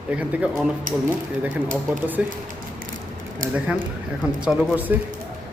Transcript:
এখান থেকে on of করবো। এই দেখেন অফ করতেছি, এই দেখেন এখন চালু করছি।